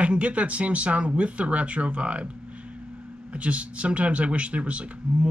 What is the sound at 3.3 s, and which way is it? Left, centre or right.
Speech, right.